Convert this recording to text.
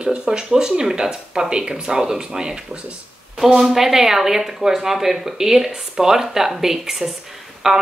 Ļoti forši, plus viņam ir tāds patīkams audums no iekšpuses. Un pēdējā lieta, ko es nopirku, ir sporta bikses.